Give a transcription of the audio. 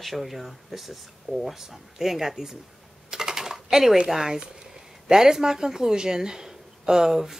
Show y'all. This is awesome. They ain't got these. Anyway, guys, that is my conclusion of